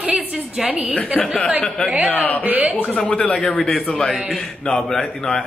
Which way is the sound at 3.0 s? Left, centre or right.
Centre.